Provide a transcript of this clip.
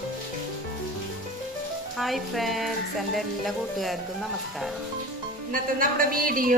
Hi friends, എന്റെ എല്ലാ കൂട്ടുകാർക്കും നമസ്കാരം. ഇന്നത്തെ നമ്മുടെ വീഡിയോ.